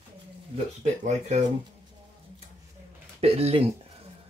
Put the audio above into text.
Looks a bit like a bit of lint.